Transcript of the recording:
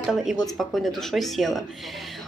И вот спокойной душой села.